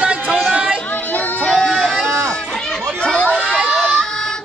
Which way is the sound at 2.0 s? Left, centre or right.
Right.